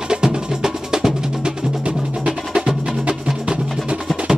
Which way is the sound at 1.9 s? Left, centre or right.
Right.